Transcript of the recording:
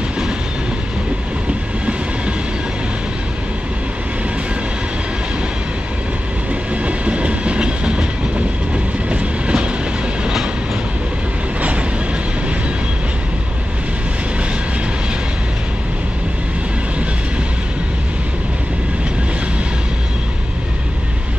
(no speech)